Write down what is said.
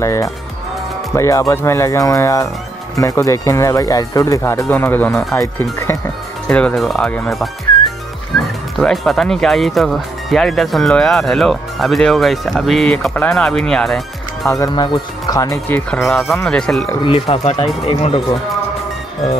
लगेगा। भाई आपस में लगे हुए हैं यार, मेरे को देख ही नहीं रहे भाई, एटीट्यूड दिखा रहे दोनों के दोनों I think. ये देखो देखो आ गया मेरे पास। तो गाइस पता नहीं क्या ये तो यार, इधर सुन लो यार, हेलो। अभी देखो गाइस, अभी ये कपड़ा है ना, अभी नहीं आ रहे हैं। अगर मैं कुछ खाने की चीज़ खड़ रहा था ना, जैसे लिफाफा टाइप, एक मिनट रुको।